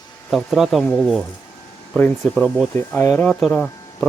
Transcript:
та втратам вологи. Принцип роботи аератора.